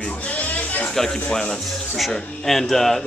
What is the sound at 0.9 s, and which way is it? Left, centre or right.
A man's voice, centre.